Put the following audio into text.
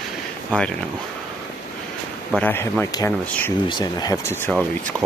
I don't know. But I have my canvas shoes and I have to tell you it's cold.